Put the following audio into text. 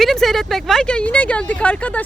Film seyretmek varken yine geldik arkadaş.